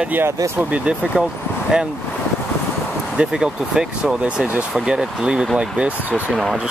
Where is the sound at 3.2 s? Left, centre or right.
Centre.